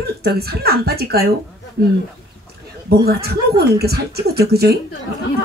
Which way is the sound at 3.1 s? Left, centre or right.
Right.